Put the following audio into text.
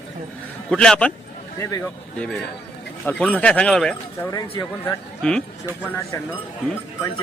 कुठले आपण? ते बेगाव. फोन काय सांगा बरं भैया. 8459 5498. हं?